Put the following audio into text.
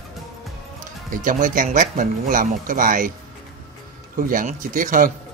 Thì trong cái trang web mình cũng làm một cái bài hướng dẫn chi tiết hơn.